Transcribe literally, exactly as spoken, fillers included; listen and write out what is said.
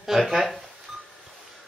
Okay?